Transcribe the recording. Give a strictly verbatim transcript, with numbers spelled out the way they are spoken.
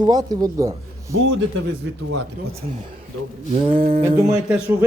Вода. Будете ви звітувати, пацани. Е, Ви думаєте, що ви.